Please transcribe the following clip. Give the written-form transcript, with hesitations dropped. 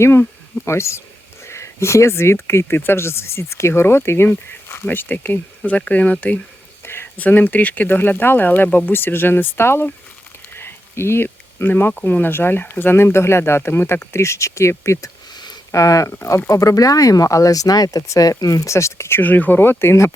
Їм ось є звідки йти. Це вже сусідський город, і він, бачите, який закинутий. За ним трішки доглядали, але бабусі вже не стало. І нема кому, на жаль, за ним доглядати. Ми так трішечки обробляємо, але ж, знаєте, це все ж таки чужий город, і